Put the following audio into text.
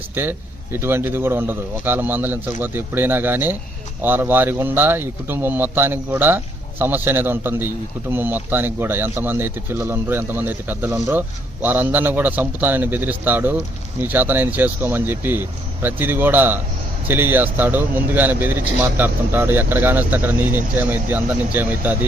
ఇస్తే ఎటువంటిది కూడా ఉండదు. ఒకవేళ మందలించకపోతే ఎప్పుడైనా కానీ వారి గుండా ఈ కుటుంబం మొత్తానికి కూడా సమస్య అనేది ఉంటుంది. ఈ కుటుంబం మొత్తానికి కూడా ఎంతమంది అయితే పిల్లలు ఉండరో, ఎంతమంది అయితే పెద్దలు ఉండరో వారందరినీ కూడా చంపుతానని బెదిరిస్తాడు. మీ చేతనైనా చేసుకోమని చెప్పి ప్రతిదీ కూడా తెలియజేస్తాడు. ముందుగానే బెదిరించి మాట్లాడుతుంటాడు. ఎక్కడ కానిస్తే అక్కడ నీ నుంచి ఏమైంది, అందరి నుంచి ఏమవుతుంది.